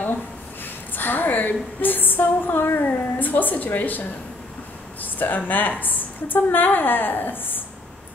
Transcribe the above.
It's hard. It's so hard. This whole situation. Just a mess. It's a mess.